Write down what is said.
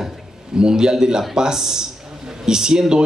Mundial de la Paz, y siendo